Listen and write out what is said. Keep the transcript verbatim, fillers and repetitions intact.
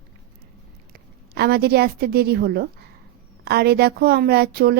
আমাদেরই আসতে দেরি হলো। আর এ দেখো আমরা চলে।